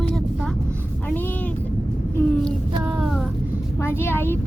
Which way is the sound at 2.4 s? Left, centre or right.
Centre.